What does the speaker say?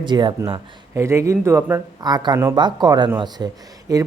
Giraffe না, এটা কিন্তু আপনার আঁকানো বা করানো আছে। এর।